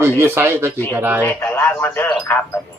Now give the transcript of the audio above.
อยู่ไสตะกี้ก็ได้ ในตารางมันเด้อครับบัดนี้